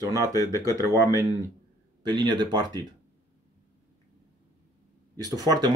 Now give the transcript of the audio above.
De către oameni pe linie de partid. Este o foarte